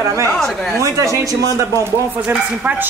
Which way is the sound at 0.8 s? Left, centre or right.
Right.